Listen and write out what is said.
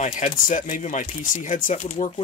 My headset, maybe my PC headset would work with.